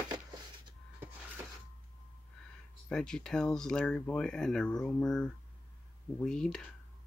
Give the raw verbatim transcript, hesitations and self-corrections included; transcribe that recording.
VeggieTales, Larry Boy, and a Romer Weed.